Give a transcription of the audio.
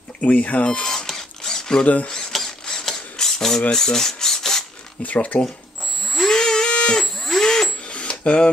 We have rudder, elevator and throttle.